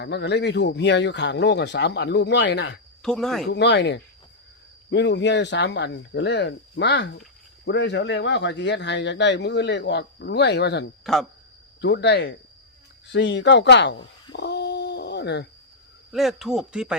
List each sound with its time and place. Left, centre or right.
0.0 s speech: left
3.0 s speech: centre
3.4 s speech: left
11.0 s speech: centre
11.8 s speech: left
14.3 s a sound: left
16.1 s speech: centre